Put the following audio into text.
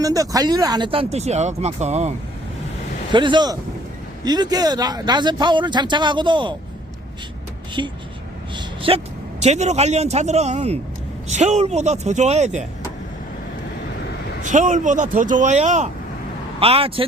관리를 안 했다는 뜻이야, 그만큼. 그래서 이렇게 라세파워를 장착하고도 제대로 관리한 차들은 세월보다 더 좋아야 돼. 세월보다 더 좋아야, 아,